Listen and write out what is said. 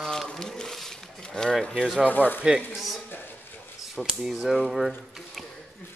All right, here's all of our picks. Let's flip these over.